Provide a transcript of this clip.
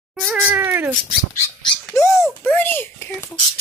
Bird! No! Birdie! Careful.